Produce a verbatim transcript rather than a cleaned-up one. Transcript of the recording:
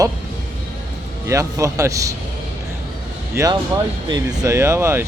Hop. Yavaş. Yavaş Melisa, yavaş.